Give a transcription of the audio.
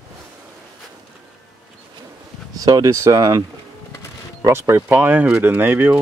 So this Raspberry Pi with a Navio